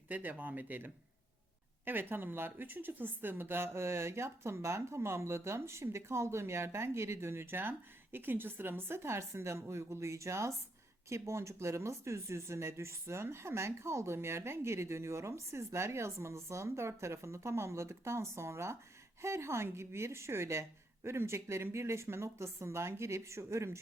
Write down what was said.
Devam edelim. Evet hanımlar, üçüncü fıstığımı da yaptım ben, tamamladım. Şimdi kaldığım yerden geri döneceğim. İkinci sıramızı tersinden uygulayacağız ki boncuklarımız düz yüzüne düşsün. Hemen kaldığım yerden geri dönüyorum. Sizler yazmanızın dört tarafını tamamladıktan sonra herhangi bir şöyle örümceklerin birleşme noktasından girip şu örümcek